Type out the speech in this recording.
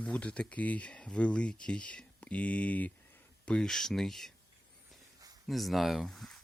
Буде такий великий і пишний. Не знаю.